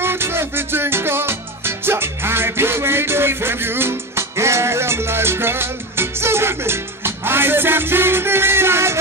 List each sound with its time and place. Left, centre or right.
0.0 s music: right